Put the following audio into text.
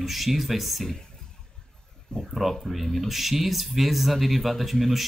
X vai ser o próprio e menos x vezes a derivada de menos